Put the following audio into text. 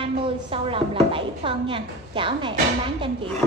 20, sâu lòng là 7 phân nha. Chảo này em bán cho anh chị.